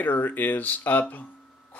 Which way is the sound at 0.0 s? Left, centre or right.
Left.